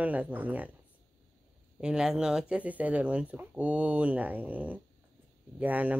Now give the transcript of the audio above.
En las mañanas. En las noches sí se duerme en su cuna, ¿eh? Ya nada.